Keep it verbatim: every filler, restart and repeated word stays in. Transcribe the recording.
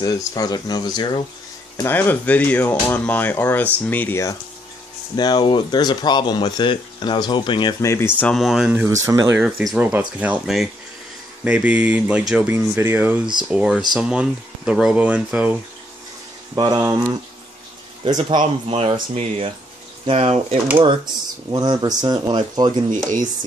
Is Project Nova Zero, and I have a video on my R S Media. Now, there's a problem with it, and I was hoping if maybe someone who's familiar with these robots can help me. Maybe like Joe Bean Videos or someone, the Robo Info. But, um, there's a problem with my R S Media. Now, it works one hundred percent when I plug in the A C.